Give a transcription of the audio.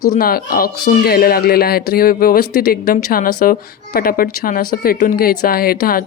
पूर्ण आकसून घ्यायला लागलेलं आहे. तर हे व्यवस्थित एकदम छान असं पटापट छान असं फेटून घ्यायचं आहे. तर हा.